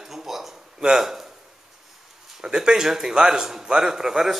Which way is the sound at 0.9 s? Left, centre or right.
Centre.